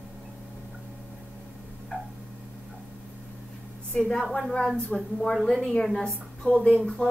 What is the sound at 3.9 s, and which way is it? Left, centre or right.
A woman's voice, centre.